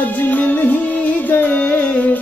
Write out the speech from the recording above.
मिल ही गए।